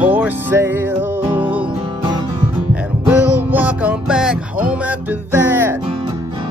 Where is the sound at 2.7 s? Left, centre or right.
Centre.